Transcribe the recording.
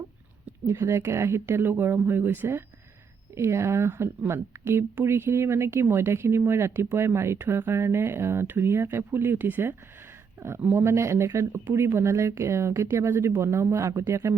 ইফালে কেৰাহীত তেলো গৰম হৈ গৈছে। এয়া কি পুৰিখিনি মানে কি ময়দাখিনি মই ৰাতিপুৱাই মাৰি থোৱাৰ কাৰণে ধুনীয়াকৈ ফুলি উঠিছে। মই মানে এনেকৈ পুৰি বনালে কেতিয়াবা যদি বনাওঁ, মই আগতীয়াকৈ।